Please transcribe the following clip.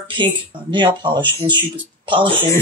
Pink nail polish, and she was polishing.